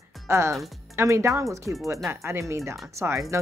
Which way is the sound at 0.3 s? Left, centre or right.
Right.